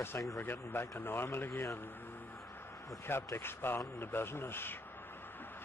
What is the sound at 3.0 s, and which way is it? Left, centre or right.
Speech, left.